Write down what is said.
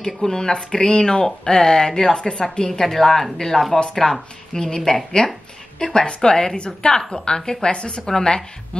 Con un nastrino della stessa tinta della vostra mini bag. E questo è il risultato. Anche questo secondo me.